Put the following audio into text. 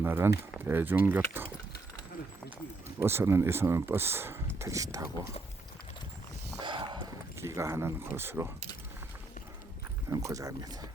오늘은 대중교통, 버스는 있으면 버스, 택시 타고 귀가하는 곳으로 가고자 합니다.